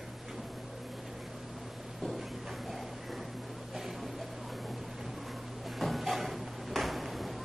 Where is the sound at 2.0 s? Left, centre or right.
Centre.